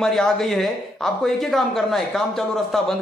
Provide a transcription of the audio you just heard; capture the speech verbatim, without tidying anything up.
बीमारी आ गई है। आपको एक ही काम करना है, काम चालू रास्ता बंद।